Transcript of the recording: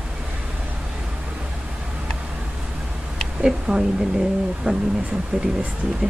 E poi delle palline sempre rivestite.